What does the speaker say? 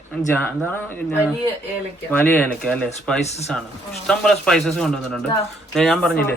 എന്താണ്? വലിയ ഏലക്ക. വലിയ ഏലക്ക അല്ലേ? സ്പൈസസ് ആണ്. ഇഷ്ടം പോലെ സ്പൈസസ് കൊണ്ടുവന്നിട്ടുണ്ട്. ദേ ഞാൻ പറഞ്ഞില്ലേ.